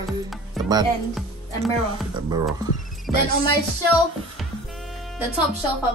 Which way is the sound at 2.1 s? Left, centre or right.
Centre.